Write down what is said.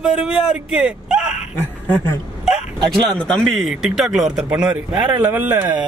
பெருமையா இருக்கு. ஆக்சுவலா அந்த தம்பி டிக்டாக்ல ஒருத்தர் பண்ணுவாரு, வேற லெவல்ல.